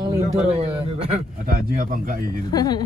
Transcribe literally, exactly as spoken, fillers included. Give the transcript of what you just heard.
Ngelindur. Ada anjing apa enggak gitu.